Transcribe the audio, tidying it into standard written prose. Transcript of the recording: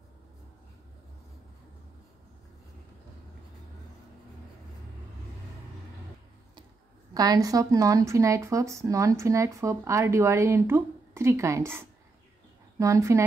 Kinds of non-finite verbs. Non-finite verb are divided into three kinds. Non-finite.